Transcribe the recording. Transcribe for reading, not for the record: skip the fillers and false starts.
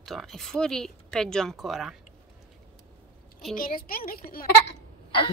E fuori peggio ancora. Perché lo spengo.